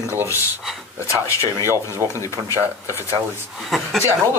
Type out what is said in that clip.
Gloves attached to him, and he opens them up and they punch out the Fratellis. See, I rolled.